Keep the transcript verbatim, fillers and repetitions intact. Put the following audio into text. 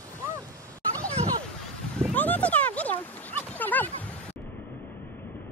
We're gonna take a video. My bud.